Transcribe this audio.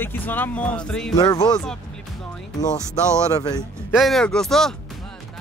Que zona monstra, hein? Nervoso? Top clipezão, hein? Nossa, da hora, velho. E aí, nego, gostou?